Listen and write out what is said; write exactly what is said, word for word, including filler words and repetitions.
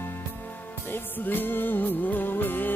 They flew away.